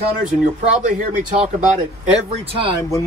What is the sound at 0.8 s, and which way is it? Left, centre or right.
Speech, right.